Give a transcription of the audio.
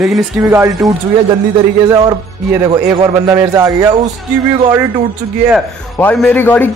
लेकिन इसकी भी गाड़ी टूट चुकी है गंदी तरीके से। और ये देखो एक और बंदा मेरे से आगे गया, उसकी भी गाड़ी टूट चुकी है। भाई मेरी गाड़ी।